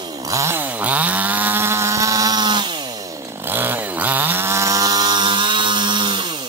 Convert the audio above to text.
(no speech)